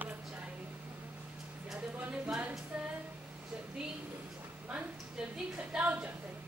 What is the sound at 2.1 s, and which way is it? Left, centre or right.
Speech, centre.